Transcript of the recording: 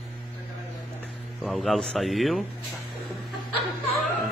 Lá, o galo saiu.